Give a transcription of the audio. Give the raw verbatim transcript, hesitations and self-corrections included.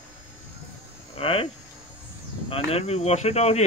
Right? And then we wash it out here.